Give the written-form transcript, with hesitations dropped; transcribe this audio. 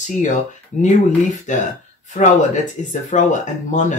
Zie je nieuw liefde. Vrouwen, dat is de vrouwen en mannen.